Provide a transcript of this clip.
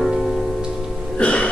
(no speech)